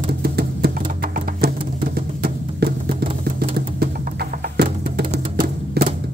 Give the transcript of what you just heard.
(no speech)